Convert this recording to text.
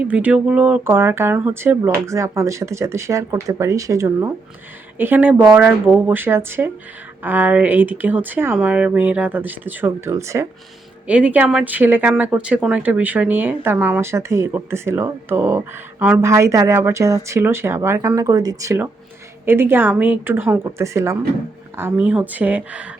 ভিডিওগুলো করার কারণ হচ্ছে ব্লগসে আপনাদের সাথে যাতে শেয়ার করতে পারি সেজন্য। এখানে বর আর বউ বসে আছে, আর এইদিকে হচ্ছে আমার মেয়েরা তাদের সাথে ছবি তুলছে। এদিকে আমার ছেলে কান্না করছে কোনো একটা বিষয় নিয়ে, তার মামার সাথে ইয়ে করতেছিল। তো আমার ভাই তারে আবার চেঁচাচ্ছিল, সে আবার কান্না করে দিচ্ছিল। এদিকে আমি একটু ঢং করতেছিলাম। আমি হচ্ছে